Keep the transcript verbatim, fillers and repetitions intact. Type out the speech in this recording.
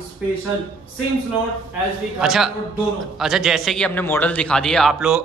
Special SIM slot, S D card अच्छा, दोनों। अच्छा, जैसे कि हमने मॉडल दिखा दिए, आप लोग।